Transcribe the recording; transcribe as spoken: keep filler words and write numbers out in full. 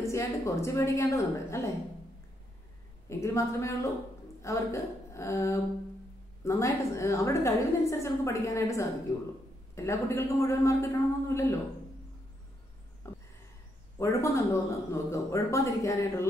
തീർച്ചയായിട്ടും കുറച്ച് പേടിക്കേണ്ടതുണ്ട് അല്ലേ? എങ്കിൽ മാത്രമേ ഉള്ളൂ അവർക്ക് നന്നായിട്ട് അവരുടെ കഴിവിനനുസരിച്ച് അവർക്ക് പഠിക്കാനായിട്ട് സാധിക്കുകയുള്ളൂ. എല്ലാ കുട്ടികൾക്കും മുഴുവൻ മാർക്ക് കിട്ടണമെന്നൊന്നുമില്ലല്ലോ. ഉഴപ്പുന്നുണ്ടോ എന്ന് നോക്കുക. ഉഴപ്പാതിരിക്കാനായിട്ടുള്ള.